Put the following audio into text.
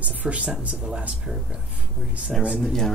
It's the first sentence of the last paragraph where he says, Yeah, right.